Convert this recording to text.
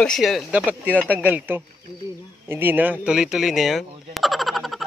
Kasi dapat tinatanggal to. Hindi na. Hindi na. Tuloy-tuloy na yan.